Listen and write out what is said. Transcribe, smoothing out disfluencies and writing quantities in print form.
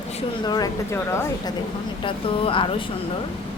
সুন্দর একটা জোড়া, এটা দেখুন, এটা তো আরও সুন্দর।